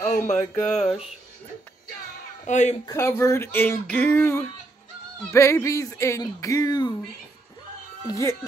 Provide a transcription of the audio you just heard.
Oh my gosh. I am covered in goo. Babies in goo. Yeah.